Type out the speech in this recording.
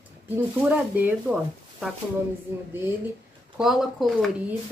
Pintura a dedo, ó, tá com o nomezinho dele. Cola colorida.